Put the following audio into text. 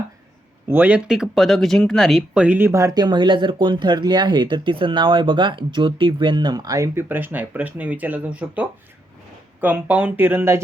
वैयक्तिक पदक जिंकणारी पहिली भारतीय महिला जर कोण ठरली आहे, तर तिचं नाव आहे बघा ज्योती वेन्नम. IMP प्रश्न आहे, प्रश्न विचारला जाऊ शकतो. कंपाऊंड तिरंदाजी.